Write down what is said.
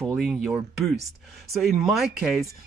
Your boost. So in my case,